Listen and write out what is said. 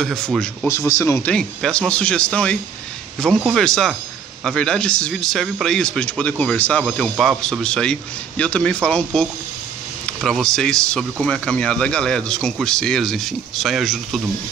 Refúgio. Ou se você não tem, peça uma sugestão aí e vamos conversar. Na verdade, esses vídeos servem para isso, pra gente poder conversar, bater um papo sobre isso aí e eu também falar um pouco para vocês sobre como é a caminhada da galera, dos concurseiros, enfim, isso aí ajuda todo mundo.